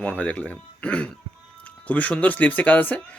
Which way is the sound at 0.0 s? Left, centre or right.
Left.